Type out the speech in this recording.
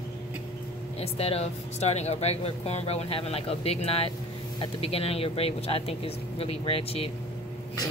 Instead of starting a regular cornrow and having like a big knot at the beginning of your braid, which I think is really ratchet.